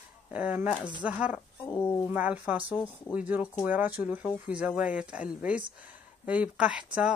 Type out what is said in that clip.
ماء الزهر ومع الفاسوخ، ويديروا كويرات ولحوم في زوايا البيت، يبقى حتى.